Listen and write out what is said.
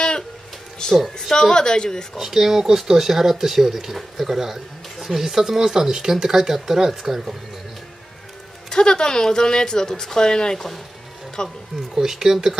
そう。スターは大丈夫ですか？危険を起こすと支払って使用できる。だからその必殺モンスターに危険って書いてあったら使えるかもしれないね。ただ単の技のやつだと使えないかな、多分。うん、こう危険って書